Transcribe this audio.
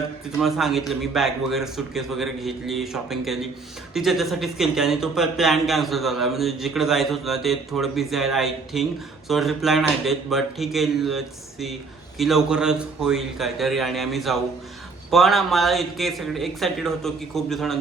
ते तुम्हाला सांगितलं, मी बॅग वगैरे, सुटकेस वगैरे घेतली, शॉपिंग केली, ती त्याच्यासाठीच केली आणि तो प्लॅन कॅन्सल झाला. म्हणजे जिकडे जायचं होतं ना ते थोडं बिझी आहे I think, so reply नाही देत. बट ठीक आहे, let's see की लवकरच होईल काहीतरी आणि आम्ही जाऊ. पण आम्हाला इतके सगळे एक्सायटेड होतो की खूप दिवसानंतर.